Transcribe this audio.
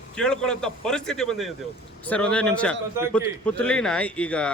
ಕೇಳ್ಕೊಳ್ಳೋಂಥ ಪರಿಸ್ಥಿತಿ ಬಂದಿದೆ ಇವತ್ತು. ಸರ್, ಒಂದೇ ನಿಮಿಷ. ಪುತ್ಳಿನ ಈಗ.